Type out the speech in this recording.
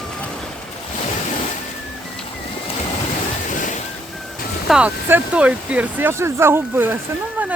Так, це той пірс, я щось загубилася. Ну, в мене